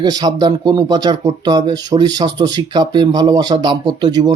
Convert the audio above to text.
সাবধান, কোন উপাচার করতে হবে, শরীর স্বাস্থ্য, শিক্ষা, প্রেম ভালোবাসা, দাম্পত্য জীবন।